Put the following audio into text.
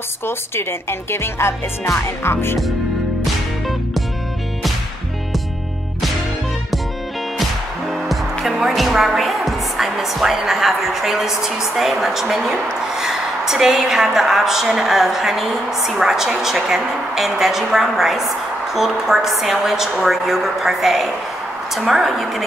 School student, and giving up is not an option. Good morning, Raw Rams. I'm Miss White and I have your Trayless Tuesday lunch menu. Today you have the option of honey sriracha chicken and veggie brown rice, pulled pork sandwich, or yogurt parfait. Tomorrow you can